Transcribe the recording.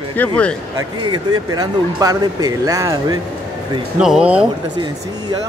¿Qué fue? Aquí estoy esperando un par de peladas, ¿ves? No. Ahorita siguen, sí, hagan.